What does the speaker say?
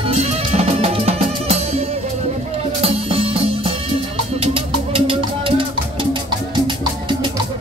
(no speech)